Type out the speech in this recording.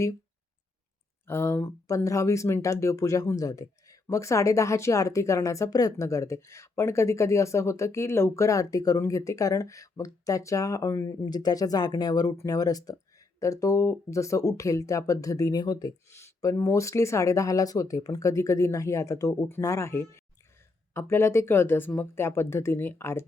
15-20 मिनिटात देवपूजा होऊन जाते. मग 10:30ची आरती करण्याचा प्रयत्न करते. पण कधी-कधी असं होतं की लवकर आरती करून घेते, कारण मग त्याच्या म्हणजे त्याच्या जागण्यावर, उठण्यावर असतं. तर तो जसं उठेल त्या पद्धतीने होते. पण मोस्टली 10:30लाच होते. पण कधी-कधी नाही, आता तो उठणार आहे, आपल्याला ते कळतंच, मग त्या पद्धतीने आरती.